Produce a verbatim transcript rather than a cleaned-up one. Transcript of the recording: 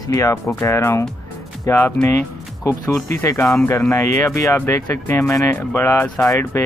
इसलिए आपको कह रहा हूँ कि आपने खूबसूरती से काम करना है। ये अभी आप देख सकते हैं मैंने बड़ा साइड पे।